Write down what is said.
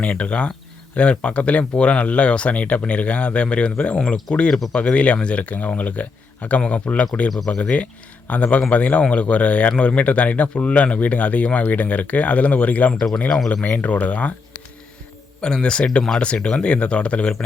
பண்ணிகிட்ருக்கான். அதே மாதிரி பக்கத்துலேயும் பூரா நல்லா விவசாயம் நீட்டாக பண்ணியிருக்காங்க. அதே மாதிரி வந்து பார்த்திங்கன்னா உங்களுக்கு குடியிருப்பு பகுதியிலே அமைஞ்சிருக்குங்க. உங்களுக்கு அக்கம் பக்கம் ஃபுல்லாக குடியிருப்பு பகுதி. அந்த பக்கம் பார்த்திங்கன்னா உங்களுக்கு ஒரு 200 மீட்டர் தாண்டிட்டா ஃபுல்லாக வீடுங்க, அதிகமாக வீடுங்க இருக்குது. அதுலேருந்து 1 கிலோமீட்டர் போனீங்கன்னா உங்களுக்கு மெயின் ரோடு தான். இந்த செட்டு, மாடு செட்டு வந்து இந்த தோட்டத்தில் விற்பனை.